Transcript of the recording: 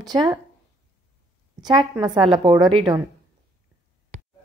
Chaat masala powder ಇಡೋಣ.